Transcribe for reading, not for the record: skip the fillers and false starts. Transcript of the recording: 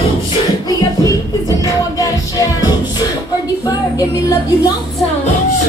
VIP, 'cause you know I gotta shine. Fergie Ferg, give me love you long time.